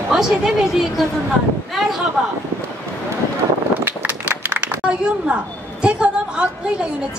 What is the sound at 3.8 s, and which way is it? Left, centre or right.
Run, right.